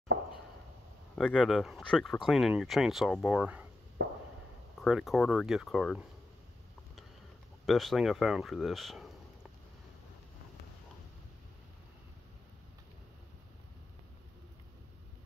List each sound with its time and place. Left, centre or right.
1.1 s speech: centre
4.0 s a sound: right
4.8 s speech: centre
7.6 s speech: centre